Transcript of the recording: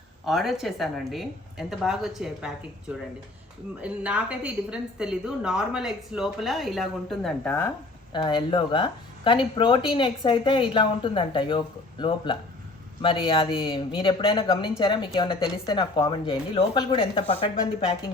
Order చేశానండి. ఎంత బాగా వచ్చాయి ప్యాకింగ్ చూడండి. నాకైతే ఈ డిఫరెన్స్ తెలీదు. నార్మల్ ఎగ్స్ లోపల ఇలాగ ఉంటుందంట ఎల్లోగా, కానీ ప్రోటీన్ ఎగ్స్ అయితే ఇలా ఉంటుందంట యోక్ లోపల. మరి అది మీరు ఎప్పుడైనా గమనించారా? మీకు ఏమైనా తెలిస్తే నాకు కామెంట్ చేయండి. లోపల కూడా ఎంత పకడ్బందీ ప్యాకింగ్.